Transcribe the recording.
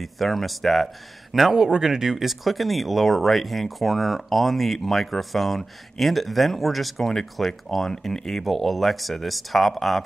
Thermostat. Now what we're going to do is click in the lower right hand corner on the microphone, and then we're just going to click on Enable Alexa, this top option.